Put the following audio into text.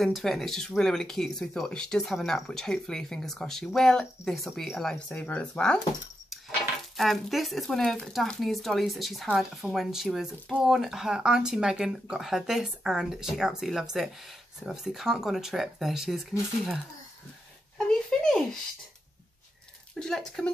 Into it, and it's just really, really cute. So we thought if she does have a nap, which hopefully, fingers crossed, she will, this will be a lifesaver as well. This is one of Daphne's dollies that she's had from when she was born. Her auntie Megan got her this and she absolutely loves it. So obviously can't go on a trip. There she is. Can you see her? Have you finished? Would you like to come and